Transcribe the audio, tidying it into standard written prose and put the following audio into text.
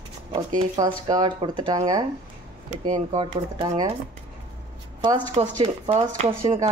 Okay, first card கொடுத்துட்டாங்க, second card கொடுத்துட்டாங்க. First கொஸ்டினுக்கான.